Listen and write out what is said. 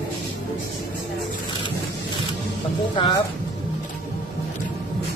สักครู่ครับ